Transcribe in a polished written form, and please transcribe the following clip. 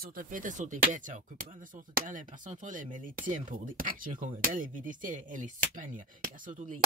Tiempo, the action con delle video serie el España, caso.